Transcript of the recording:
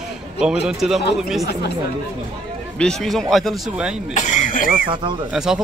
Pomidor nechadan bo'ldi? 5000 so'm aytilishi bu endi. Yo'q, sotildi. Sotildi.